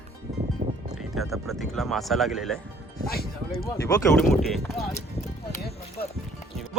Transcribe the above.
तर इथे आता प्रतीकला मासा लागलेला आहे. हे बघ केवढी मोठी आहे. हे.